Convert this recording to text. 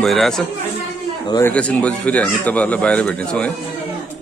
भइरहेछ र एकैछिनपछि फेरि हामी तपाईँहरूलाई बाहिर भेट्नेछौँ है।